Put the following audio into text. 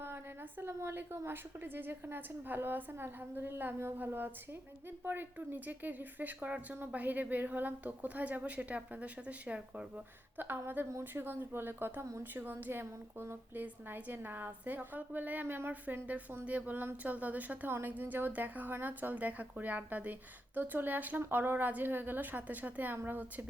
আসসালামু আলাইকুম। আশা করি যে যেখানে আছেন ভালো আছেন। আলহামদুলিল্লাহ আমিও ভালো আছি। অনেকদিন পর একটু নিজেকে রিফ্রেশ করার জন্য বাইরে বের হলাম। তো কোথায় যাব সেটা আপনাদের সাথে শেয়ার করব। তো আমাদের মুন্সিগঞ্জ বলে কথা, মুন্সিগঞ্জে এমন কোনো প্লেস নাই যে না আছে। সকালবেলায় আমি আমার ফ্রেন্ডদের ফোন দিয়ে বললাম, চল তোদের সাথে অনেকদিন যাবো দেখা হয় না, চল দেখা করি, আড্ডা দিই। তো চলে আসলাম, ওরাও রাজি হয়ে গেল। সাথে সাথে আমরা হচ্ছে